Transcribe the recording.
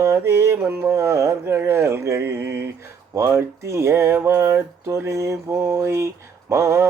மாதேவன் வார்கழல்கள் வாழ்த்திய வாழ்த்தொலி போய்.